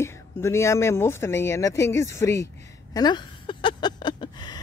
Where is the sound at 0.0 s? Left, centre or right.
Centre.